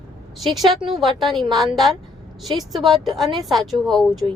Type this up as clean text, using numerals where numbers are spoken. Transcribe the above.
શિક્ષકનું વર્તન ઈમાનદાર, શિસ્તબદ્ધ અને સાચું હોવું જોઈએ.